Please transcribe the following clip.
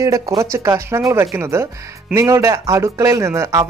കുറച്ച് കഷ്ണങ്ങൾ വയ്ക്കുന്നത് നിങ്ങളുടെ അടുക്കളയിൽ നിന്ന്.